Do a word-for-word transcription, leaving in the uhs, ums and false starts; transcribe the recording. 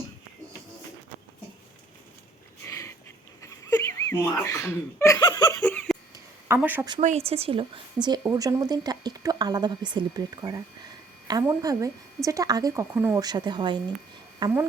আমার সবসময় ইচ্ছে ছিল যে ওর জন্মদিনটা একটু আলাদাভাবে সেলিব্রেট করার, এমনভাবে যেটা আগে কখনো ওর সাথে হয়নি, এমন।